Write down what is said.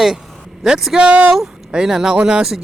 Let's go! Ayun na, nauna si